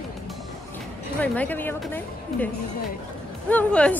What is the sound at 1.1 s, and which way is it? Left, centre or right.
A woman's voice, centre.